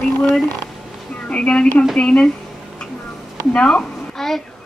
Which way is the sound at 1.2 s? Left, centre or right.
Left.